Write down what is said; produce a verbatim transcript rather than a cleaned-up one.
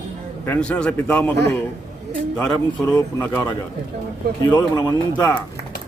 Pensioners పితామహులు Dharam Swaroop నగారా గారు. ఈరోజు మనమంతా.